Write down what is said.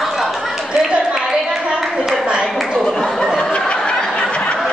ถือจดหมายด้วยนะคะถือจดหมายคุณจุ๋ม